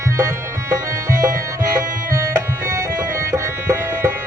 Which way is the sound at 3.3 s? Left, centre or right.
Right.